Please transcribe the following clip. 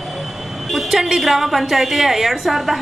ಉಚ್ಚಂಡಿ ಗ್ರಾಮ ಪಂಚಾಯಿತಿಯ 2000.